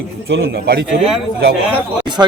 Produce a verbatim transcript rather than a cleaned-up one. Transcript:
চলুন না, বাড়ি চলুন, যাবো। বিষয়।